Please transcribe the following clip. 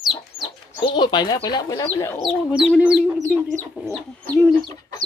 โอ้ยไปแล้วไปแล้วไปแล้วไปแล้วโอ้ยวันนี้วันนี้วันนี้วันนี้โอ้ยวันนี้วันนี้